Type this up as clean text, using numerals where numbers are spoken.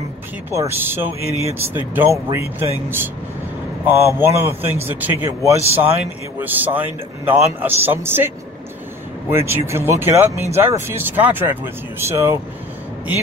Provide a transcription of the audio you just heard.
People are so idiots, they don't read things. One of the things the ticket was signed, it was signed non-assumpsit, which you can look it up, means I refuse to contract with you. So